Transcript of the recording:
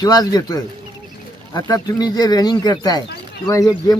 श्वास घेतोय. आता तुम्ही जे रनिंग करताय किंवा हे गेम.